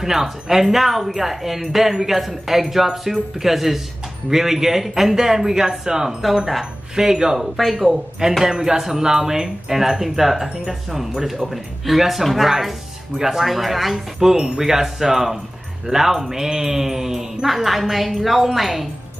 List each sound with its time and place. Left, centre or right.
0.0 s speech: centre
8.5 s speech: centre